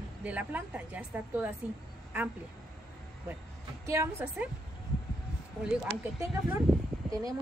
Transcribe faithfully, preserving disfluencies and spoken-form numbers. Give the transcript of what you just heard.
de la planta, ya está toda así, amplia. Bueno, ¿qué vamos a hacer? Como le digo, aunque tenga flor, tenemos